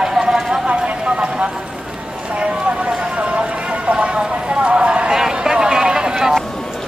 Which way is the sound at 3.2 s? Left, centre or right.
Right.